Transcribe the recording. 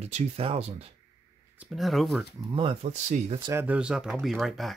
To 2,000. It's been out over a month. Let's see. Let's add those up. I'll be right back.